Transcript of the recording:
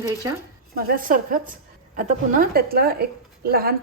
घ्यायच्या मगासारखंच. आता पुन्हा त्यातला एक लहान.